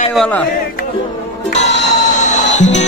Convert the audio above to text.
वाला।